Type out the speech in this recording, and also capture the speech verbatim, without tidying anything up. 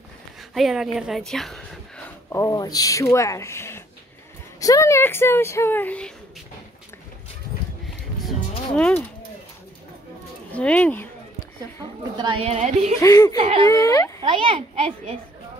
هيا راني غادية. اوه هادشي واعر. شنو راني عكسه شحال واعر. زوين. قد ريان هادي. ريان اسي اسي.